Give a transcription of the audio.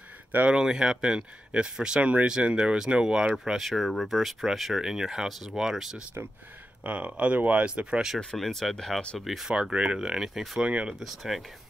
That would only happen if for some reason there was no water pressure or reverse pressure in your house's water system. Otherwise, the pressure from inside the house will be far greater than anything flowing out of this tank.